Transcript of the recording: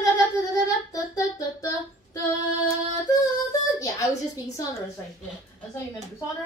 Yeah, I was just being sonorous right there. That's how you remember. Sonorous.